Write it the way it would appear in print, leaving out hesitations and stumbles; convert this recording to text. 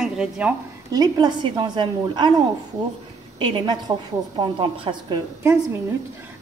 Ingrédients, les placer dans un moule allant au four et les mettre au four pendant presque 15 minutes.